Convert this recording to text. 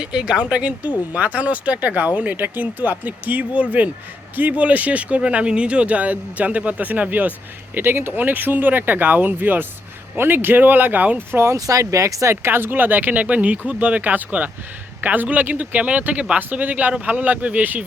এই গাউনটা কিন্তু মাথা নষ্ট একটা গাউন। এটা কিন্তু আপনি কি বলবেন, কি বলে শেষ করবেন আমি নিজেও জানতে পারতেছি না ভিউয়ার্স। এটা কিন্তু অনেক সুন্দর একটা গাউন ভিউয়ার্স, অনেক ঘেরওয়ালা gown, front side back side কাজগুলো দেখেন একবার নিখুঁতভাবে কাজ করা। কাজগুলো কিন্তু ক্যামেরা থেকে বাস্তবে দেখলে আরও ভালো লাগবে বেশি।